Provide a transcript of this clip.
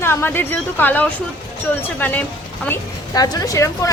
আমাদের যেহেতু কালা ওষুধ চলছে, মানে আমি তার জন্য সেরকম কোনো।